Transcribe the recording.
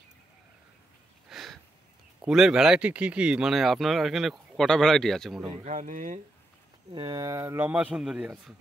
কুলের ভ্যারাইটি কি কি, মানে আপনার এখানে কটা ভ্যারাইটি আছে মোটামুটি? এখানে লম্বা সুন্দরী আছে।